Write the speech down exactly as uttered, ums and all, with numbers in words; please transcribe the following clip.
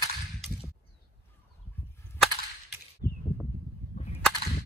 (no speech)